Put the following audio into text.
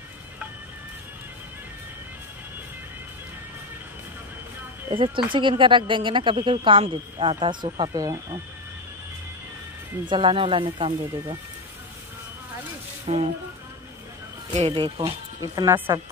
ऐसे तुलसी के इनका रख देंगे ना, कभी कभी काम आता है, सूखा पे जलाने वाला नहीं काम दे देगा। ये देखो इतना सब।